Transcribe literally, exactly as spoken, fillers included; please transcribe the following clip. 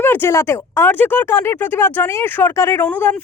এবার জেলাতেও আরজিকর কাণ্ডের প্রতিবাদ জানিয়ে সরকারের অনুদান।